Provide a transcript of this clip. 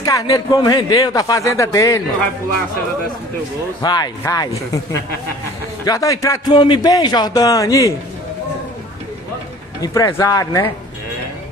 Carneiro que o homem rendeu da fazenda dele. Vai pular a cena dessa no teu bolso. Vai, vai. Jordani, trata o homem bem, Jordani. Empresário, né? É.